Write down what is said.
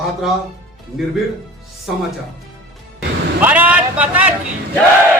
पाहत रहा निर्भीड समाचार. भारत माता की.